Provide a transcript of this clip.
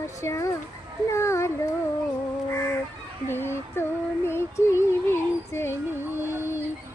ఆశ నాలో నీతోనే జీవించని.